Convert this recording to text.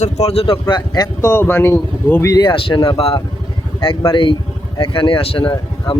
পর্যটকরা এত মানে গভীরে আসে না বা একবারেই এখানে আসে না।